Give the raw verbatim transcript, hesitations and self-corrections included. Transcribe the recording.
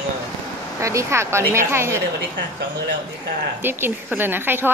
สวัสดีค่ะก่อนแม่ไทย สวัสดีค่ะสองมือแล้วสวัสดีค่ะ ติ๊บกินคนเลยนะไข่ทอด